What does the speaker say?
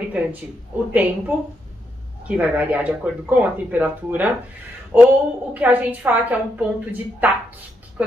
Fabricante o tempo, que vai variar de acordo com a temperatura, ou o que a gente fala que é um ponto de tack, que quando